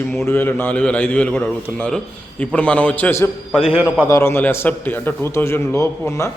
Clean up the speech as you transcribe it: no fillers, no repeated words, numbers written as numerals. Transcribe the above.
3000, 4000, 5000 కూడా అడుగుతున్నారు. ఇప్పుడు మనం వచ్చేసి 1500-1600 SFT అంటే 2000 లోపు ఉన్న.